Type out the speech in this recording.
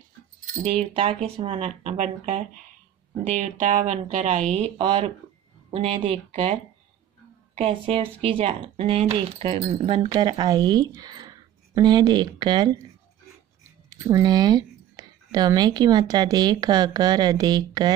देवता के समान बनकर, देवता बनकर आई और उन्हें देखकर कैसे उसकी उन्हें देखकर बनकर आई, उन्हें देखकर, उन्हें दमे की मात्रा देख कर देखकर।